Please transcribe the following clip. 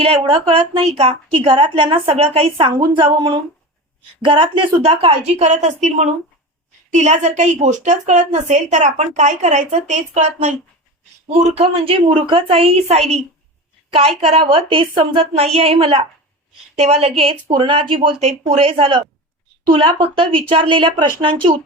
तिला एवढं कळत नाही का की घरातल्यांना सगळं काही सांगून जावं म्हणून, घरातले सुद्धा काळजी करत असतील म्हणून? तिला जर काही गोष्टच कळत नसेल तर आपण काय करायचं तेच कळत नाही. मूर्ख म्हणजे मूर्खच आहे ही सायली. काय करावं तेच समजत नाही आहे मला. तेव्हा लगेच पूर्णाजी बोलते, पुरे झालं. तुला फक्त विचारलेल्या प्रश्नांची.